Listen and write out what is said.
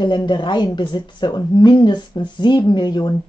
Ländereien besitze und mindestens 7 Millionen.